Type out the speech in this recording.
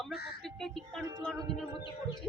আমরা প্রত্যেকটাই 53-54 দিনের মধ্যে করেছি।